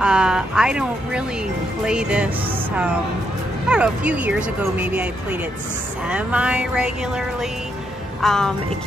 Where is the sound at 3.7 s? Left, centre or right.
Centre.